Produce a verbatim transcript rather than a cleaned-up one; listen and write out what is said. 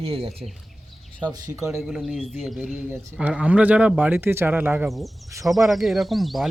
বেরিয়ে গেছে সব শিকড়, এগুলো নিচ দিয়ে বেরিয়ে গেছে। আর আমরা যারা বাড়িতে চারা লাগাবো, সবার আগে এরকম বালি।